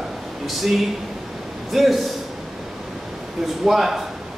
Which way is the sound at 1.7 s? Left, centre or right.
Centre.